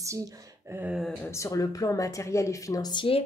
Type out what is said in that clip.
Sur le plan matériel et financier.